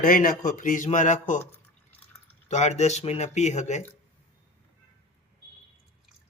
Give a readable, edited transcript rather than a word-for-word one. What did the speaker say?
કઢાઈ નાખો, ફ્રીજમાં રાખો તો 8-10 મહિના પી શકાય.